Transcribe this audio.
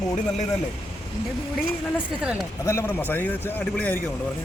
Body നല്ല ഇതല്ലേ? എന്റെ ബോഡി നല്ല സ്ട്രക്ചറല്ലേ? അതല്ല പറഞ്ഞ, മസാജ് വെച്ചാൽ അടിപൊളിയായിരിക്കും. അതുകൊണ്ട് പറഞ്ഞു.